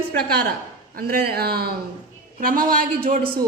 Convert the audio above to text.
ಪ್ರಕಾರ ಅಂದರೆ ಕ್ರಮವಾಗಿ ಜೋಡಿಸು.